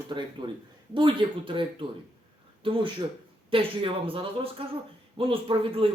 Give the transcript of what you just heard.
Траєкторію, будь-яку траєкторію. Тому що те, що я вам зараз розкажу, воно справедливо.